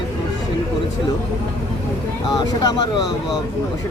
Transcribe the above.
Question করেছিল, সেটা আমার।